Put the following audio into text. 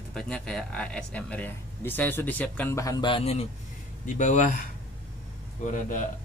Tepatnya kayak ASMR ya. Di saya sudah disiapkan bahan-bahannya nih. Di bawah udah ada.